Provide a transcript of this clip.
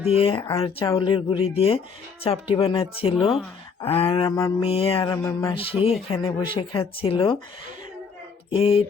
দিয়ে আর চাউলের গুঁড়ি দিয়ে চাপটি বানাচ্ছিল। আর আমার মেয়ে আর আমার মাসি এখানে বসে খাচ্ছিল। এই।